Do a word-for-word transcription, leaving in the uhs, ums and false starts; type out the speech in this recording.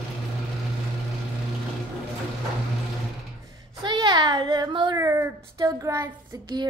So yeah, the motor still grinds the gear.